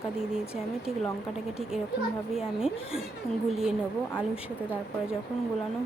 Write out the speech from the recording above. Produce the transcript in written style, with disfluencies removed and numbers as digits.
দিয়ে দিয়েছি আমি। ঠিক লঙ্কাটাকে ঠিক এরকমভাবেই আমি গুলিয়ে নেব আলুর সাথে। তারপরে যখন গোলানো।